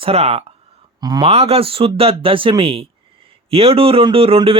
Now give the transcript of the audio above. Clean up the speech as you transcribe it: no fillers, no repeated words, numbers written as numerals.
మాఘశుద్ధ దశమి 7/2/2000.